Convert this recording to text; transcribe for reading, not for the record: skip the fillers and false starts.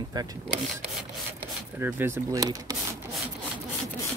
Infected ones that are visibly.